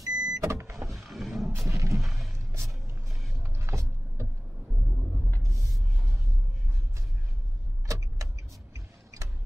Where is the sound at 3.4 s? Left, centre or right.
Right.